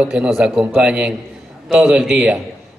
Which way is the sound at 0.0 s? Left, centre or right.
Centre.